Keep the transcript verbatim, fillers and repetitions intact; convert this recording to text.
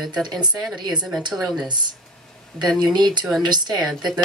That insanity is a mental illness. Then you need to understand that.